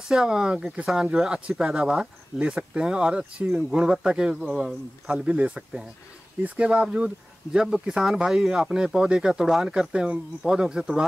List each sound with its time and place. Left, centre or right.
0.1 s speech: centre